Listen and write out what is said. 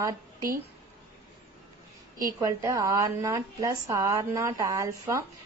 RT equal to R naught plus R naught alpha.